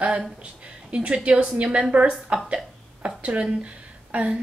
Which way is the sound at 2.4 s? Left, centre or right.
Right.